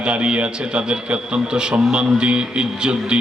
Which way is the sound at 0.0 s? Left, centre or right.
Right.